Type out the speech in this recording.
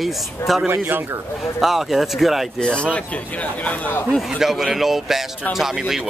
Tommy Lee's younger. Oh, okay, that's a good idea. You know what an old bastard Tommy Lee